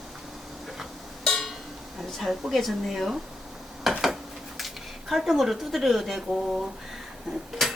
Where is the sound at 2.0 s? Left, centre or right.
Centre.